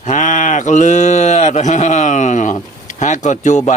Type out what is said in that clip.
ฮากเลือด ฮากก็จูบ